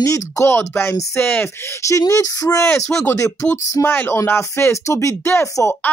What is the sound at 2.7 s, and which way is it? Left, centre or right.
Speech, left.